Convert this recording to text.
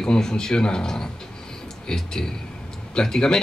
Cómo funciona plásticamente.